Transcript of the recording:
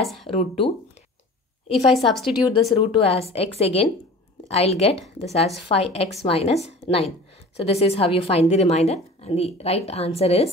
Root 2. If I substitute this root 2 as x again, I'll get this as 5x minus 9. So this is how you find the remainder, and the right answer is.